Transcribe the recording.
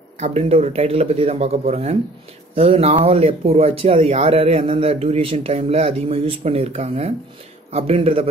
அப்படின்ற ஒரு டைட்டிலை பற்றி தான் பார்க்க போகிறோங்க. அதாவது நாவல் எப்போ உருவாச்சு, அதை யார் யார் எந்தெந்த டியூரேஷன் டைமில் அதிகமாக யூஸ் பண்ணியிருக்காங்க அப்படின்றத.